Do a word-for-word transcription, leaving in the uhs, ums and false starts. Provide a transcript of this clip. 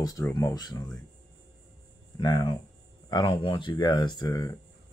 Through emotionally. Now, I don't want you guys to